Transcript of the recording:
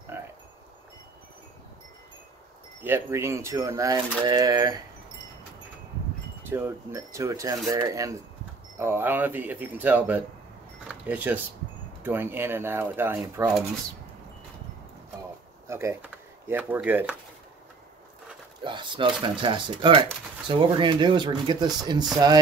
All right. Yep, reading 209 there, 210 there, and oh, I don't know if you can tell, but it's just going in and out without any problems. Oh, okay. Yep, we're good. Oh, smells fantastic. All right, so what we're going to do is we're going to get this inside.